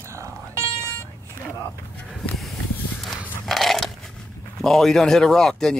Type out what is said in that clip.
Shut up. Oh, you done hit a rock, didn't